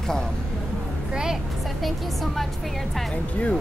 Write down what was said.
Com. Great. So thank you so much for your time. Thank you.